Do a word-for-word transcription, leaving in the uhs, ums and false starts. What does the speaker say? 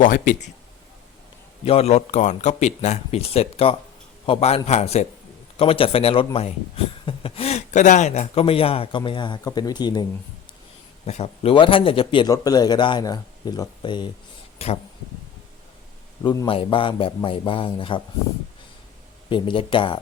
บอกให้ปิด ยอดรถก่อนก็ปิดนะ ปิดเสร็จก็พอบ้านผ่านเสร็จก็มาจัดไฟแนนซ์รถใหม่ ก็ได้นะ ก็ไม่ยากก็ไม่ยากก็เป็นวิธีหนึ่ง นะครับ หรือว่าท่านอยากจะเปลี่ยนรถไปเลยก็ได้นะ เปลี่ยนรถไปขับ รุ่นใหม่บ้างแบบใหม่บ้างนะครับ เปลี่ยนบรรยากาศ